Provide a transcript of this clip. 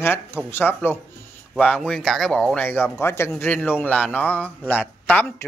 Hết thùng xốp luôn. Và nguyên cả cái bộ này gồm có chân zin luôn là nó là 8 triệu.